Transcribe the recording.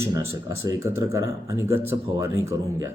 बुरशीनाशक असं एकत्र करा आणि गच्च फवारणी करून घ्या.